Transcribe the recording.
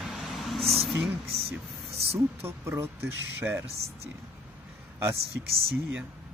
Сфінксів суто проти шерсті, асфіксія.